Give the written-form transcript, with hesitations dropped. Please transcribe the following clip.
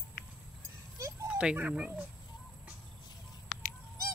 Tui ngựa.